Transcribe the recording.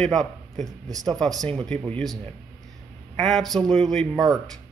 About the stuff I've seen with people using it. Absolutely murked.